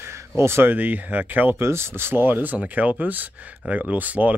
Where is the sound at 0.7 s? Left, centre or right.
Right.